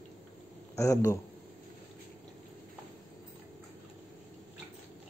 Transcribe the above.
Asa do.